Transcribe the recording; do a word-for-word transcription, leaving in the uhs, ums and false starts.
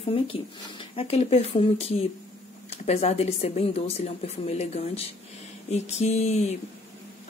Perfume aqui. É aquele perfume que, apesar dele ser bem doce, ele é um perfume elegante e que